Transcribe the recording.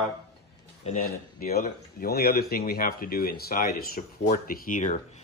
And then the only other thing we have to do inside is support the heater.